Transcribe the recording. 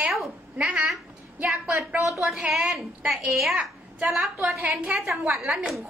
วนะคะ อยากเปิดโปรตัวแทน แต่เอ๋จะรับตัวแทนแค่จังหวัดละ1